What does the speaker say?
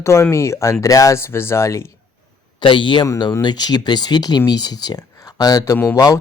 Анатомії Андреас Везалій таємно вночі при світлі місяця анатомував.